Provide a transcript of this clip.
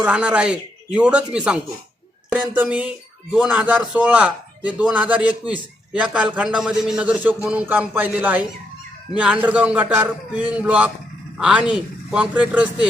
राहणार आहे, एवढंच मी सांगतो. पर्यंत मी 2016 ते 2021 या कालखंडामध्ये मी नगरसेवक म्हणून काम पाहिलेलं आहे. मी अंडरग्राऊंड गटार, पिविंग ब्लॉक आणि कॉन्क्रीट रस्ते.